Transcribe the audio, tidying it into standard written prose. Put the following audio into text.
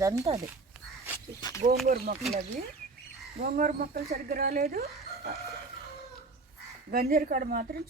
అంతా అది గోంగూర మొక్కలు. అవి గోంగూర మొక్కలు సరిగ్గా రాలేదు. గంజేరు కాడ మాత్రం.